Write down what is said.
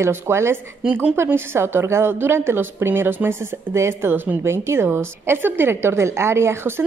De los cuales ningún permiso se ha otorgado durante los primeros meses de este 2022. El subdirector del área, José